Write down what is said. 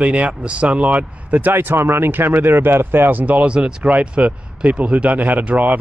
Been out in the sunlight. The daytime running camera, they're about $1,000, and it's great for people who don't know how to drive.